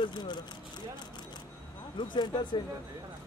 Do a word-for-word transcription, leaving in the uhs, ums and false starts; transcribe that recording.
Madam. Look center, center.